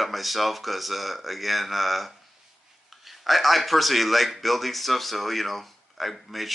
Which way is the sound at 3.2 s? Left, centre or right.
Centre.